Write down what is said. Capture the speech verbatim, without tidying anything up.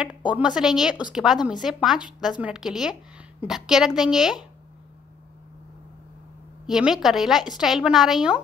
और मसलेंगे। उसके बाद हम इसे पाँच दस मिनट के लिए ढक के रख देंगे। ये मैं करेला स्टाइल बना रही हूँ।